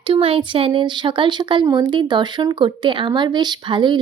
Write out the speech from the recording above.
To my channel. সকাল সকাল মন্দির দর্শন করতে আমার বেশ ভালোই।